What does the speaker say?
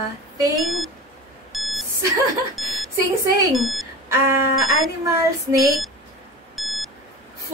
Thing. Sing sing. Animal, snake.